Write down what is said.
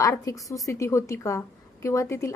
आर्थिक सुस्थिती होती का? किंवा तेथील.